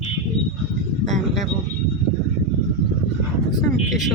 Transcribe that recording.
দেখেন লেবু, দেখছেন কি।